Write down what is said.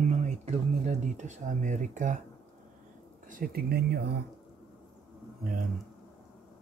Mga itlog nila dito sa Amerika. Kasi tignan nyo ah. Ayan.